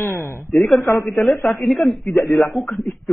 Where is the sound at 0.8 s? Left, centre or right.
Left.